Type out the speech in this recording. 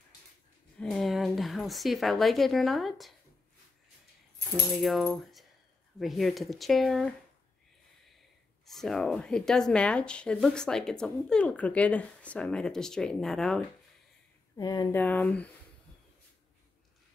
And I'll see if I like it or not. And then we go over here to the chair. So it does match. It looks like it's a little crooked, so I might have to straighten that out. And